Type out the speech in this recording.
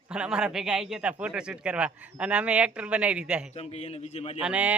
પણ અમારા ભેગા આવી ગયા હતા ફોટોશૂટ કરવા અને અમે એક્ટર બનાવી દીધા છે. અને.